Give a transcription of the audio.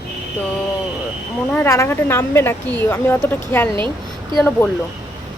তো মনে হয় রানাঘাটে নামবে নাকি, আমি অতটা খেয়াল নেই, কি যেন বললো।